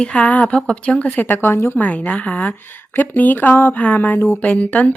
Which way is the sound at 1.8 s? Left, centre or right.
Left.